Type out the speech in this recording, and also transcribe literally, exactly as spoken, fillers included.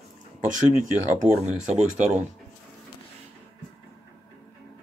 Подшипники опорные с обоих сторон.